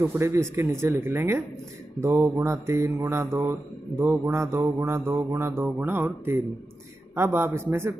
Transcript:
टुकड़े भी इसके नीचे लिख लेंगे, 2 गुणा 3 गुणा 2, 2 गुणा 2 गुणा 2 गुणा 2 गुणा और 3। अब आप इसमें से